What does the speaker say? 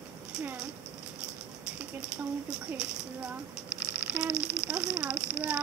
看，这个洞就可以吃啊，看都很好吃啊。